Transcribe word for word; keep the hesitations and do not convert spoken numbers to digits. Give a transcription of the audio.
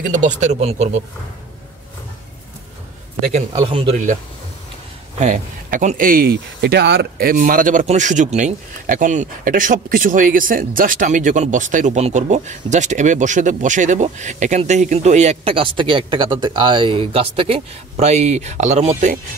কিন্তু বস্তায় রোপণ করব। দেখেন আলহামদুলিল্লাহ। হ্যাঁ, এখন এই এটা আর মারা যাবার কোনো সুযোগ নেই। এখন এটা সব কিছু হয়ে গেছে। জাস্ট আমি যখন বস্তায় রোপণ করব, জাস্ট এভাবে বসে দেব, বসাই দেবো। এখান থেকে কিন্তু এই একটা গাছ থেকে একটা গাছ থেকে প্রায় আল্লাহর মতে।